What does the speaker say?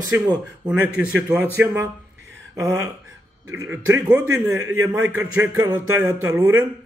U nekim situacijama. 3 godine je majka čekala taj ataluren.